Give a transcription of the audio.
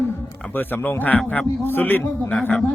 อำเภอสำโรงทาบครับ สุรินทร์นะครับ